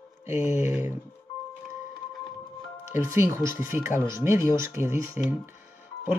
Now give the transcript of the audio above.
El fin justifica los medios, que dicen.